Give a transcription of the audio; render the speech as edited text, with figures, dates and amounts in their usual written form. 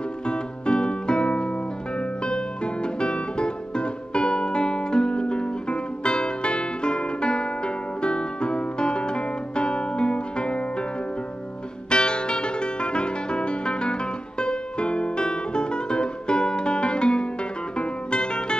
(no speech)